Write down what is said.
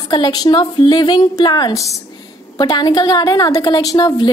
Collection of living plants. Botanical garden are the collection of